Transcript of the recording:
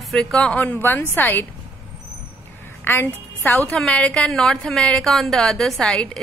Africa on one side and South America and North America on the other side.